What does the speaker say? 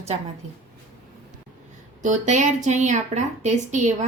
મરચાંમાંથી. તો તૈયાર છે અહીંયા આપણા ટેસ્ટી એવા.